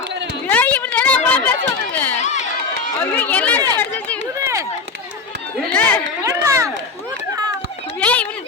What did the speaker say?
ஏய், இவன் என்ன இவ்வளவு பெருசு வந்தது? ஐயோ, எல்லாரும் அடிச்சிருச்சு. ஏய், இவன்.